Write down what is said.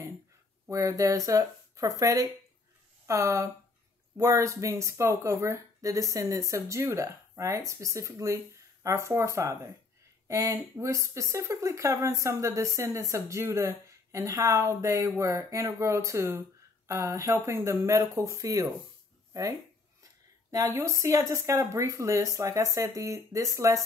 Where there's a prophetic words being spoke over the descendants of Judah, right? Specifically, our forefather. And we're specifically covering some of the descendants of Judah and how they were integral to helping the medical field, right? Now, you'll see I just got a brief list. Like I said, this lesson